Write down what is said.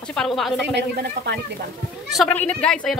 Kasi parang umaano na pala Kasi merong iba nagpapanik, di ba? Sobrang init, guys. Ayan.